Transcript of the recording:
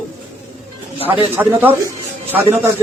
স্বাধীনতার।